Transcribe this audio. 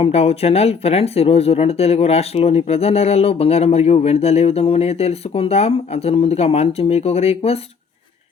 To our channel friends. ఈరోజు రెండు తెలుగు రాష్ట్రాల్లోని ప్రధాన నగరాల్లో బంగారం మరియు వెండి ధరలు ఏ విధంగా ఉన్నాయో తెలుసుకుందాం. అంతకు ముందుగా మా నుంచి మీకు ఒక రిక్వెస్ట్.